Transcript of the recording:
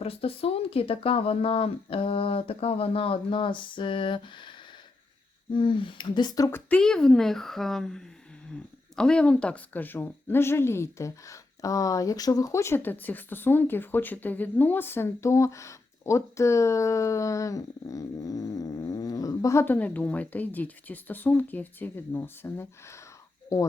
Про стосунки, така вона одна з деструктивних, але я вам так скажу, не жалійте. Якщо ви хочете цих стосунків, хочете відносин, то от багато не думайте, йдіть в ті стосунки і в ці відносини. От.